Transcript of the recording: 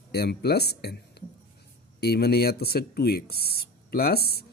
M plus N. এই মানে ইয়াত আছে 2x plus.